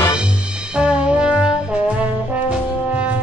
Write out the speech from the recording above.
(no speech)